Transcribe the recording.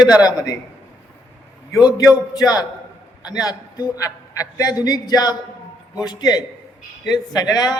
दरामध्ये योग्य उपचार आणि अत्याधुनिक ज्या गोष्टी आहेत ते सगळ्या.